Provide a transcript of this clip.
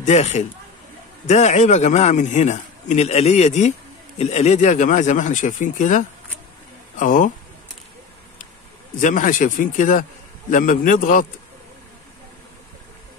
الداخل. ده عيب يا جماعة من هنا، من الآلية دي. الآلية دي يا جماعة زي ما إحنا شايفين كده اهو، زي ما إحنا شايفين كده لما بنضغط.